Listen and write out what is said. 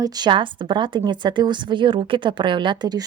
Час брати ініціативу в свої руки та проявляти рішучість.